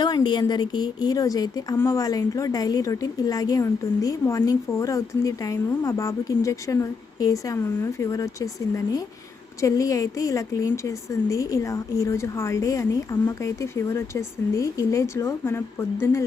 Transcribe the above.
Hello అండి అందరికీ. ఈరోజైతే అమ్మ వాళ్ళ ఇంట్లో డైలీ రొటీన్ ఇలాగే ఉంటుంది. మార్నింగ్ 4 అవుతుంది టైము. మా బాబుకి ఇంజెక్షన్ వేసాము మేము, ఫీవర్ వచ్చేసిందని. చెల్లి అయితే ఇలా క్లీన్ చేస్తుంది. ఇలా ఈరోజు హాలిడే అని. అమ్మకైతే ఫీవర్ వచ్చేస్తుంది. విలేజ్లో మనం పొద్దున్న.